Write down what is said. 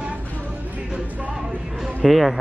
Here I